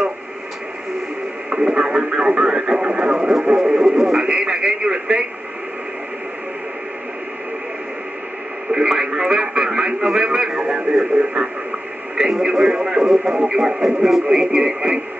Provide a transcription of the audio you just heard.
Again, your state? Mike November, Mike November. Thank you very much. You are Tango India Mike.